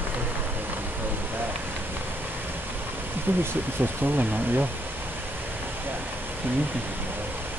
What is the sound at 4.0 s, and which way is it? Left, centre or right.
Speech, right.